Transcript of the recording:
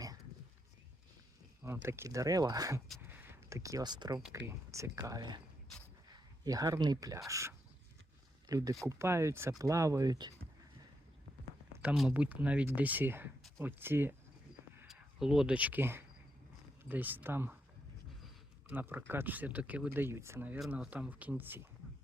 Вон такі дерева, такі островки цікаві. І гарний пляж. Люди купаються, плавають. Там, мабуть, навіть десь і оці лодочки десь там на прокат все-таки видаються, навірно, там в кінці.